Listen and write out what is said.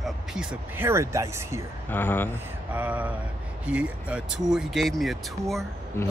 A piece of paradise here. He gave me a tour.